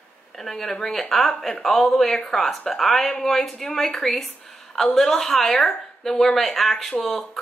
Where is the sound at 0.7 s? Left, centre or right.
Centre.